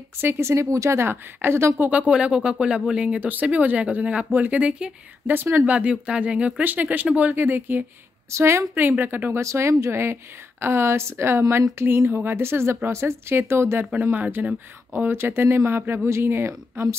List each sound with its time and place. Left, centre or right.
0.2 s speech: right
0.5 s speech: right
1.0 s speech: right
1.9 s speech: right
3.3 s a woman's voice: right
4.6 s speech: right
5.2 s speech: right
5.7 s speech: right
6.6 s a woman's voice: right
8.3 s speech: right
8.7 s a woman's voice: right
9.3 s speech: right
14.4 s a woman's voice: right
15.0 s speech: right